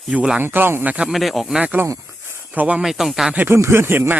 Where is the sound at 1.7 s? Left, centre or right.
Right.